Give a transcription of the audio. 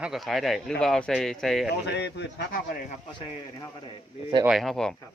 เฮาก็ขายได้หรือว่าเอาใส่อันนี้ เอาใส่พืชผักเฮาก็ได้ครับเอาใส่อันนี้เฮาก็ได้หรือ ใส่อ้อยเฮาพร้อม ครับ